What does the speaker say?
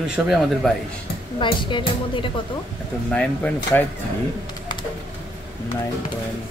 সবই আমাদের 22। 22 ক্যারেটের মধ্যে এটা কত? এটা 9.53, 9.